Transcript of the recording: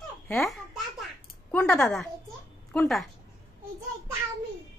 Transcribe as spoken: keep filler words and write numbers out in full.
হ্যাঁ, কোনটা দাদা? কোনটা?